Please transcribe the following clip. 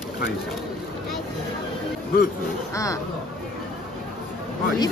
感謝。ブーツ。うん。あ、いい。